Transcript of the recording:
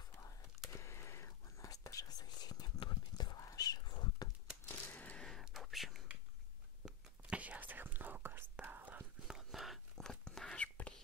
Бывает. У нас даже в соседнем доме два живут. В общем, сейчас их много стало, но на вот наш при.